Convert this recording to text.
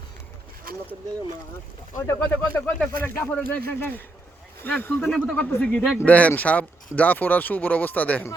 দেখেন সাপ জাফর আর শুভর অবস্থা দেখেন।